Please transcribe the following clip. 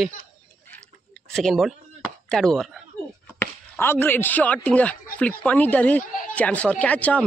Second ball, third over. Great ஷாட்டிங்க, flick பண்ணிட்டாரு. Chance for கேட்சா?